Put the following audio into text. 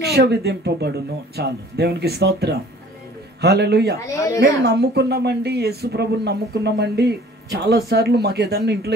శిక్ష విధింపబడును. చాలు. దేవునికి స్తోత్రం, హల్లెలూయా. మేము నమ్ముకున్నామండి, యేసు ప్రభుని నమ్ముకున్నామండి. చాలాసార్లు మాకు ఏదన్నా ఇంట్లో